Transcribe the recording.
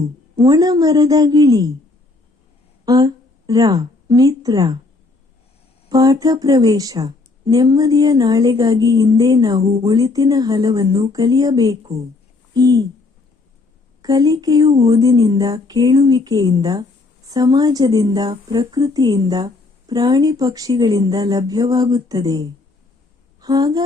ಒಣಮರದ ಗಿಳಿ. ಅ. ರಾ. ಮಿತ್ರ. ಪಾಠ ಪ್ರವೇಶ. ನೆಮ್ಮದಿಯ ನಾಳೆಗಾಗಿ ಇಂದೇ ನಾವು ಒಳಿತಿನ ಹಲವನ್ನು ಕಲಿಯಬೇಕು. ಈ ಕಲಿಕೆಯು ಓದಿನಿಂದ, ಕೇಳುವಿಕೆಯಿಂದ, ಸಮಾಜದಿಂದ, ಪ್ರಕೃತಿಯಿಂದ, ಪ್ರಾಣಿ ಪಕ್ಷಿಗಳಿಂದ ಲಭ್ಯವಾಗುತ್ತದೆ. ಹಾಗಾಗಿ.